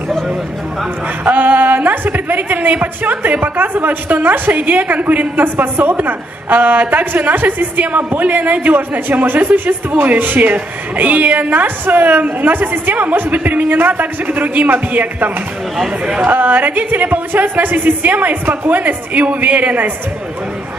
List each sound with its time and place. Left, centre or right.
1.3 s speech: right